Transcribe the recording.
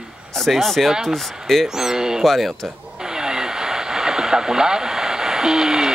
640. Espectacular.